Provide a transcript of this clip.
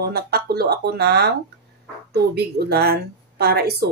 Nagpakulo ako ng tubig ulan para.